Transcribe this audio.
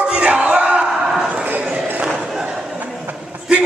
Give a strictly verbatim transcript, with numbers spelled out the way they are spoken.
People.